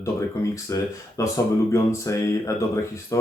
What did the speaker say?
Dobre komiksy, dla osoby lubiącej dobre historie.